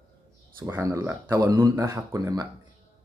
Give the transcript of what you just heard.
Subhanallah, tawa nunɗa hakkunde maɓɓe.